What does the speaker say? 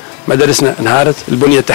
مدارسنا انهارت، البنية.